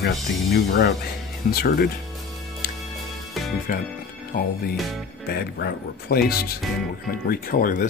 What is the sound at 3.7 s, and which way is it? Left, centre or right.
Speech, left.